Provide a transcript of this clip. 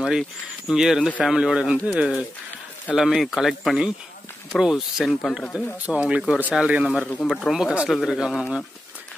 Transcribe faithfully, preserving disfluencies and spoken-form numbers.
மாதிரி இங்கேயே இருந்து ஃபேமிலியோடு இருந்து எல்லாமே கலெக்ட் பண்ணி அப்புறம் சென்ட் பண்ணுறது. ஸோ அவங்களுக்கு ஒரு சேலரி அந்த மாதிரி இருக்கும். பட் ரொம்ப கஷ்டத்தில் இருக்காங்க அவங்க.